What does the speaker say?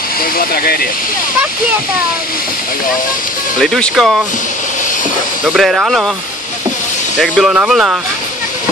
To by byla tragédie. Tak je tam. Liduško, dobré ráno. Jak bylo na vlnách?